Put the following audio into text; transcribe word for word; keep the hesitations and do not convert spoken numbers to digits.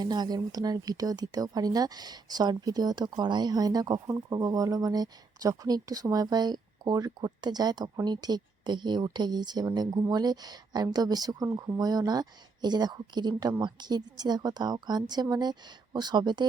না, আগের মতন আর ভিডিও দিতেও পারি না, শর্ট ভিডিও তো করাই হয় না। কখন করবো বলো, মানে যখনই একটু সময় পাই করতে যায় তখনই ঠিক দেখি উঠে গিয়েছে, মানে ঘুমোলে। আমি তো বেশিক্ষণ ঘুমোইও না। এই যে দেখো ক্রিমটা মাখিয়ে দিচ্ছি, দেখো তাও কাঁদছে, মানে ও সবেতে।